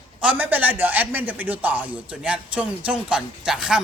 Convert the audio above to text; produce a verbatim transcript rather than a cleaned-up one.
อ๋อไม่เป็นไรเดี๋ยวแอดมินจะไปดูต่ออยู่จุดเนี้ยช่วงช่วงก่อนจะค่ำ